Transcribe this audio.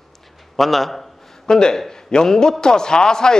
맞나요? 근데 0부터 4 사이.